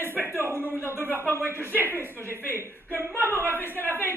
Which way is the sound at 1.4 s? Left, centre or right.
Right.